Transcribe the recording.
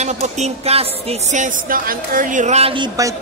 Po Team Cass, they sense now an early rally by